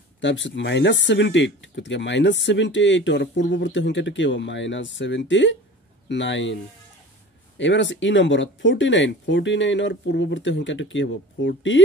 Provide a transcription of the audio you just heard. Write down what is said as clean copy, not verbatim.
তাৰপিছত -78, গতিকে -78ৰ পূৰ্বৱৰ্তী সংখ্যাটো কি হ'ব? -79। এইবাৰ আছে ই নম্বৰত 49, 49ৰ পূৰ্বৱৰ্তী সংখ্যাটো কি হ'ব? 40।